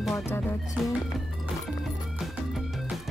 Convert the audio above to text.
बहुत ज़्यादा अच्छी है।